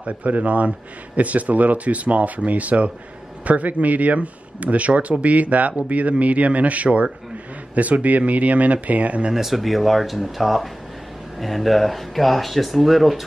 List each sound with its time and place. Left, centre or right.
0.0 s speech: right
9.3 s speech: centre